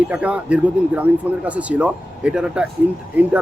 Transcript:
টাকা দীর্ঘদিন গ্রামীণ ফোনের কাছে ছিল, এটার একটা ইন্টার।